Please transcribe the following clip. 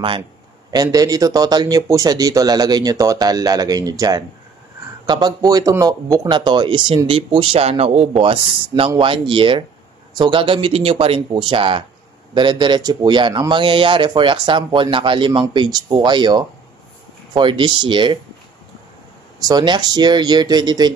Month. And then, ito total nyo po siya dito, lalagay nyo total, lalagay nyo dyan. Kapag po itong book na to is hindi po siya naubos ng 1 year, so gagamitin nyo pa rin po siya. Dire-diretso po yan. Ang mangyayari, for example, nakalimang page po kayo for this year. So next year, year 2020.